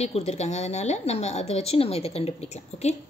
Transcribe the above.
கொடுத்துருக்காங்க. அதனால் நம்ம அதை வச்சு நம்ம இதை கண்டுபிடிக்கலாம். ஓகே.